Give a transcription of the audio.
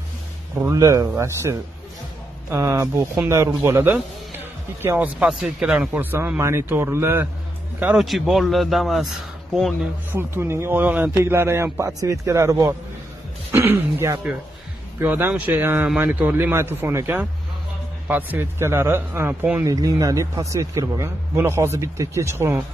Rulli вообще bu Hyundai rul bo'ladi. Keyin hozir подсветка larni ko'rsam, monitorlar, короче, bolalar Damas полный full tuning, oyoqlarning taglari ham подсветка lari bor. Gap yo'q. Bu yoqda ham o'sha monitorli magnitofon ekan. Подсветка lari полный liniyali подсветка bo'lgan. Buni hozir bitta kechqurun.